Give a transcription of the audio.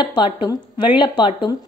பாட்டும் வெள்ளப்பாட்டும்.